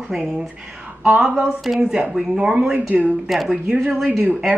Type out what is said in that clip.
Cleanings, all those things that we normally do, that we usually do